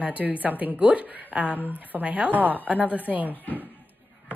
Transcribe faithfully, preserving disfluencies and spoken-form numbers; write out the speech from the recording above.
Do something good um, for my health. Oh, another thing.